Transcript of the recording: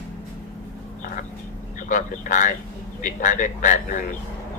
ครับ แล้วก็สุดท้ายปิดท้ายด้วย81